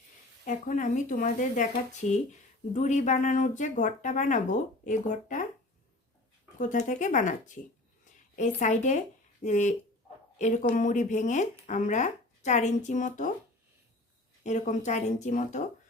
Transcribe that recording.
এখন আমি তোমাদের দেখাচ্ছি ডুরি বানানোর যে ঘরটা বানাবো, এই ঘরটা কোথা থেকে বানাচ্ছি। এই সাইডে এরকম মুড়ি ভেঙে আমরা 4 ইঞ্চি মতো, এরকম 4 ইঞ্চি মতো।